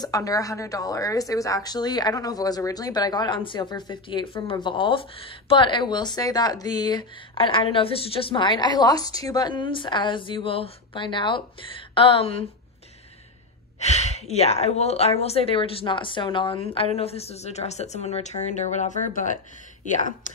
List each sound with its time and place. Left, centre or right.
0.0 s a woman's voice: centre
13.7 s a woman's voice: left